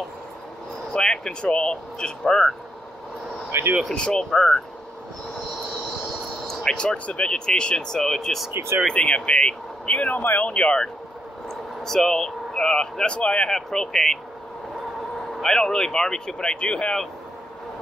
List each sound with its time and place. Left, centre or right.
0.9 s speech: centre
3.5 s speech: right
3.9 s speech: centre
6.4 s speech: centre; by 10.5 s left
10.5 s speech: left
11.4 s speech: centre; by 13.5 s left
13.5 s speech: centre
15.4 s speech: centre